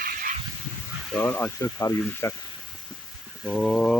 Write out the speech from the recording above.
Şu an aşırı kar yumuşak. Oo.